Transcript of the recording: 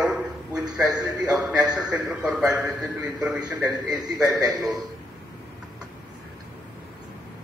Out with facility of National Center for Biotechnical Information, that is NCBI Bangalore.